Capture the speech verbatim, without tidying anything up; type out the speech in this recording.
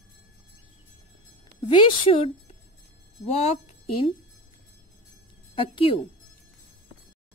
We should walk in a queue.